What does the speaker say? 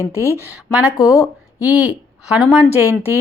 మనకు ఈ హనుమాన్ జయంతి.